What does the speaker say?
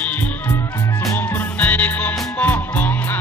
សូមប្រណីកុំបោះបង់។